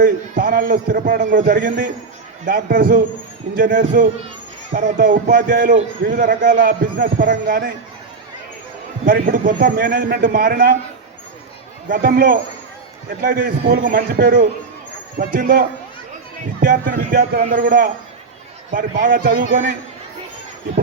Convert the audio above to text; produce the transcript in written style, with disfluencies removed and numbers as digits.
స్థానాల్లో స్థిరపడడం కూడా జరిగింది. డాక్టర్సు, ఇంజనీర్సు, తర్వాత ఉపాధ్యాయులు, వివిధ రకాల బిజినెస్ పరంగానే. మరి ఇప్పుడు కొత్త మేనేజ్మెంట్ మారినా గతంలో ఎట్లయితే ఈ స్కూల్కు మంచి పేరు వచ్చిందో, విద్యార్థులందరూ కూడా మరి బాగా చదువుకొని.